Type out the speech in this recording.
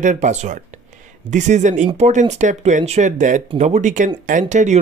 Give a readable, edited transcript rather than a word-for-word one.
Password. This is an important step to ensure that nobody can enter your